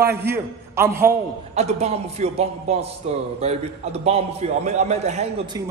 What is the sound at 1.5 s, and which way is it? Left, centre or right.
A man's voice, centre.